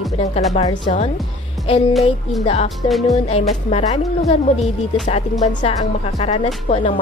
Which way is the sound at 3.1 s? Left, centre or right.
Left.